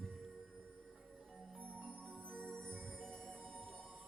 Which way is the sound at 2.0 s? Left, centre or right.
Left.